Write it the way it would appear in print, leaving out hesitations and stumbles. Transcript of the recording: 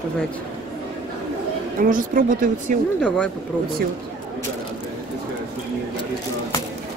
Сказать. А може спробувати оці от? Ну, давай попробуем. Оці от.